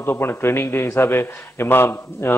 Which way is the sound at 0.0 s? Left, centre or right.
Left.